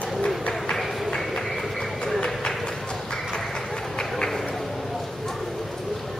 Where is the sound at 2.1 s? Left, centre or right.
Left.